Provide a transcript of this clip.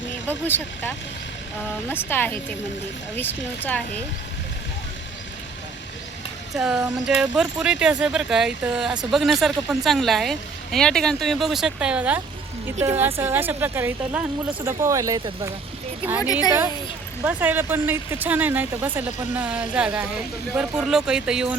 तुम्ही बघू शकता, मस्त आहे ते मंदिर, विष्णूचं आहे. म्हणजे भरपूर इतिहास आहे बरं का इथं, असं बघण्यासारखं पण चांगलं आहे. आणि या ठिकाणी तुम्ही बघू शकताय बघा, इथं असं अशा प्रकारे इथं लहान मुलं सुद्धा पोवायला येतात बघा. आणि इथं बसायला पण इतकं छान आहे ना, इथं बसायला पण जागा आहे. भरपूर लोक इथं येऊन.